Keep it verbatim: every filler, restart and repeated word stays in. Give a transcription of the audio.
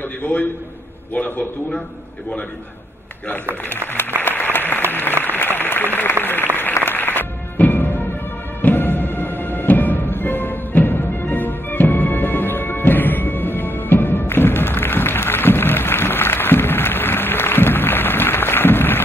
Di voi buona fortuna e buona vita. Grazie ragazzi.